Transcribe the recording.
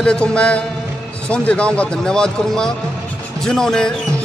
पहले तो मैं सौंधी गांव का धन्यवाद करूंगा जिन्होंने।